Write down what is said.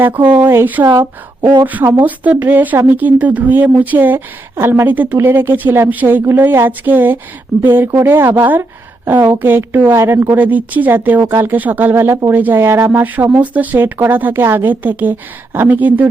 দেখো এইসব ওর সমস্ত ড্রেস আমি কিন্তু ধুয়ে মুছে আলমারিতে তুলে রেখেছিলাম, সেইগুলোই আজকে বের করে আবার ওকে একটু আয়রন করে দিচ্ছি যাতে ও কালকে সকালবেলা পরে যায়। আর আমার সমস্ত সেট করা থাকে আগের থেকে, আমি কিন্তু।